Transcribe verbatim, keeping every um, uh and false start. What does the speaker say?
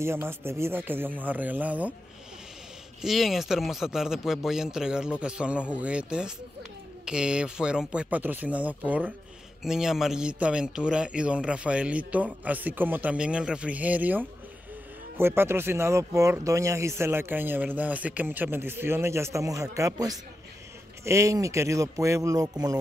Día más de vida que Dios nos ha regalado. Y en esta hermosa tarde pues voy a entregar lo que son los juguetes que fueron pues patrocinados por Niña Amarillita Ventura y Don Rafaelito, así como también el refrigerio fue patrocinado por Doña Gisela Caña, ¿verdad? Así que muchas bendiciones, ya estamos acá pues en mi querido pueblo, como lo